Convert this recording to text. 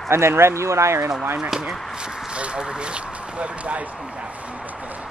And then Rem, you and I are in a line right here. Right over here. Whoever dies comes out. And we go kill it.